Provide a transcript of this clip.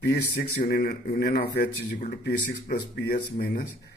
P6 union of H is equal to P6 plus PH minus.